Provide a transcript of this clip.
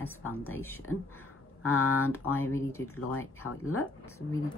Foundation, and I really did like how it looked. Really